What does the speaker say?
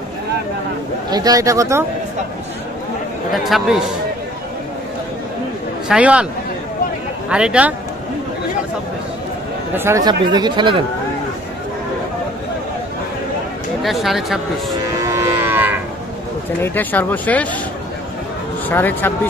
এটা কত? এটা 26। শাহিওয়াল। আর এটা? এটা 26.5। দেখি ঠেলে দেন। এটা 26.5। বুঝছেন, এটা সর্বশেষ 26.5।